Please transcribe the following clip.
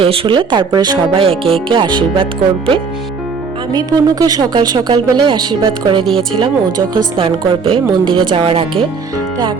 শেষ হলে তারপরে সবাই একে একে আশীর্বাদ করবে। আমি পনুকে সকালবেলায় আশীর্বাদ করে দিয়েছিলাম, ও যখন স্নান করবে মন্দিরে যাওয়ার আগে। তো।